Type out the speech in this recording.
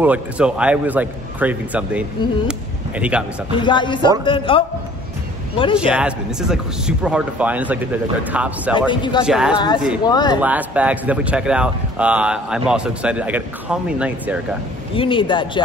Like, so I was like craving something, and he got me something. He got you something? Oh, what is it? Jasmine. This is like super hard to find. It's like the top seller. I think you got the last one. The last bag, so definitely check it out. I'm also excited. I got Calming Nights, Erica. You need that, Jeff.